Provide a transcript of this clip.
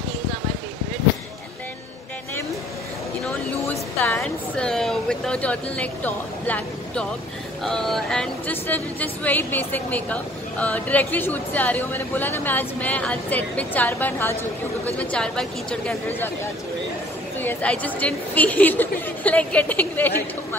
Heels are my favorite. And then denim, loose pants with a turtleneck top, black top, and just very basic makeup. Directly shoot से आ रही हूँ। मैंने बोला ना मैं आज set पे 4 बार नहा चुकी हूँ because मैं 4 बार कीचड़ के अंदर जाके आ चुकी हूँ। So yes, I just didn't feel like getting ready too much.